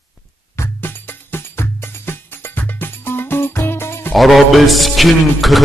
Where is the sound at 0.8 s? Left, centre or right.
Left.